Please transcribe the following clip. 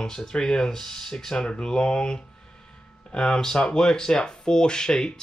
So 3,600 long. So it works out 4 sheets.